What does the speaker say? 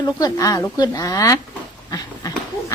ลุกขึ้น ลุกขึ้น อ่ะ